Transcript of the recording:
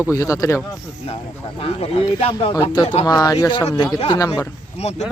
কইছে তাড়াতাড়ি আও। ওই তো তোমার ইয়ার সামনে 3 নাম্বার।